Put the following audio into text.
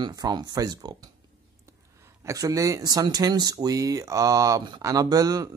From Facebook. Actually, sometimes we enable